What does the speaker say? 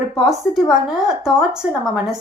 ஒரு பாசிட்டிவான தாட்ஸை நம்ம மனசு.